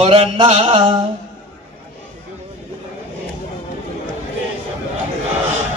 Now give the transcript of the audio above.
రన్నా.